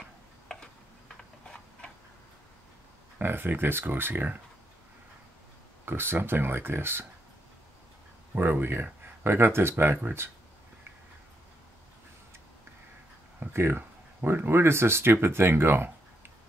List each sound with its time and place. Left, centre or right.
3.2 s speech: right
5.9 s speech: right
8.4 s speech: right
13.4 s speech: right